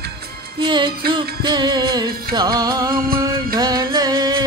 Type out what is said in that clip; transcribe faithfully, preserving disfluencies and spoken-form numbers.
ये झुके शाम ढले।